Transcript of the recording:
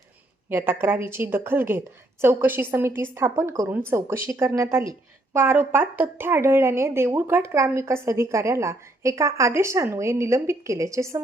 या तक्रारीची दखल घेत चौकशी समिती स्थापन करून चौकशी करण्यात आली व आरोपात तथ्य आढळल्याने देऊळघाट ग्रामविकास अधिकाऱ्याला एका आदेशान्वये निलंबित केल्याचे समजले.